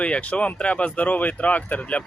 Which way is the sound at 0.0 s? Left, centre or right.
Left.